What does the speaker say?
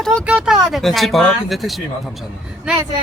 東京タワーでご ざい 네, 집 바로 ます。 앞인데 택시비 13,000원. 네, 제가.